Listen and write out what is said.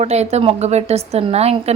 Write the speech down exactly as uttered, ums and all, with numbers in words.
అయితే మొగ్గ పెట్టేస్తున్నా. ఇంకా.